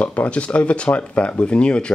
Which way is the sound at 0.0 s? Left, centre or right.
Left.